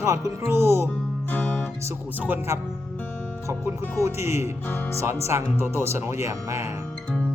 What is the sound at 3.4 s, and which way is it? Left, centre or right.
Music, right.